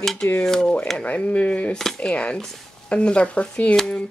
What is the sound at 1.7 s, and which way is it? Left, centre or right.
Speech, centre.